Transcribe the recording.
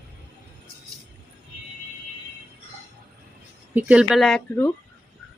বিকেলবেলা এক রূপ।